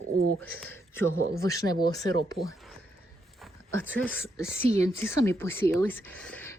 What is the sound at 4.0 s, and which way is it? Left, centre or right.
Speech, centre.